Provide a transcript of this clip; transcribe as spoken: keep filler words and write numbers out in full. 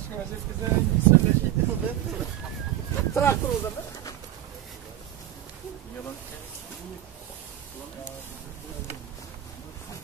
Traktor o zaman. Yalan.